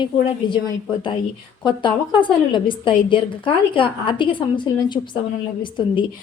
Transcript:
కూడా విజయం అయిపోతాయి. కొత్త అవకాశాలు లభిస్తాయి. దీర్ఘకాలిక ఆర్థిక సమస్యల నుంచి ఉపశమనం లభిస్తుంది.